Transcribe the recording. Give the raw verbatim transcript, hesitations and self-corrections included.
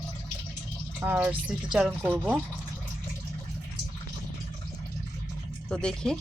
আর স্মৃতিচারণ করব। তো দেখি।